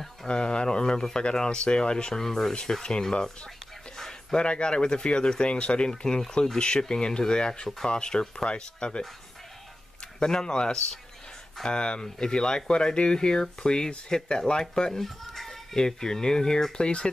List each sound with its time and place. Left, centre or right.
0.3 s speech: left
10.2 s speech: centre
15.7 s speech: centre